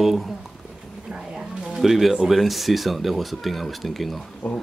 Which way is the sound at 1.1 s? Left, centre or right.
Centre.